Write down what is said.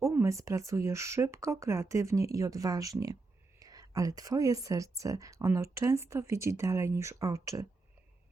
Umysł pracuje szybko, kreatywnie i odważnie. Ale twoje serce, ono często widzi dalej niż oczy.